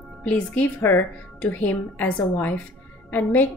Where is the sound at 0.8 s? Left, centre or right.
Left.